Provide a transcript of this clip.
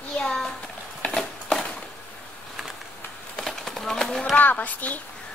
Iya. Murah-murah pasti.